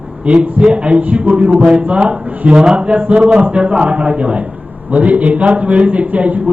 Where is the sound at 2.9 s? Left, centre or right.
Right.